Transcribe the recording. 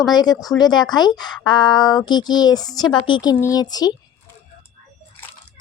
তোমাদেরকে খুলে দেখাই কি কি এসছে বা কি কি নিয়েছি।